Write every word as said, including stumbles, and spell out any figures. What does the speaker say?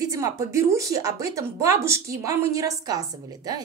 Видимо, поберухи об этом бабушки и мамы не рассказывали, да?